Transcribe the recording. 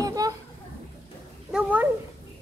Dumon.